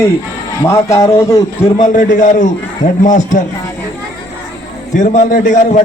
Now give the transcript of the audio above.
మాకు ఆ రోజు తిరుమల రెడ్డి గారు హెడ్ మాస్టర్. తిరుమల రెడ్డి గారు.